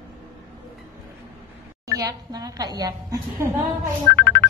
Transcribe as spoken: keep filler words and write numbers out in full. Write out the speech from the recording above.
Iyak, nakakaiyak. Nakakaiyak talaga.